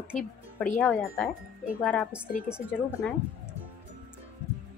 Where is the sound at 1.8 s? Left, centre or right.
Centre.